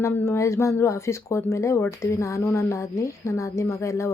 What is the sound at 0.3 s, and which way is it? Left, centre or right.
A woman's voice, left.